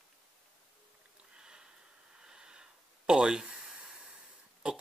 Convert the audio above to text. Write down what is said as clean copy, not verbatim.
Poi ho